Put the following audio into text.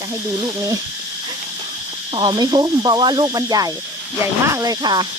จะให้ดูลูกนี้ ห่อไม่หุ้มเพราะว่าลูกมันใหญ่ ใหญ่มากเลยค่ะ